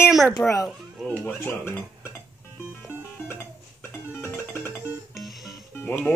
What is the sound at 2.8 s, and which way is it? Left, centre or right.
Music, left.